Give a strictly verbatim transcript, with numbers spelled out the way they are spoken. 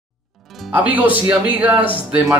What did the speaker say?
Amigos y amigas de Mar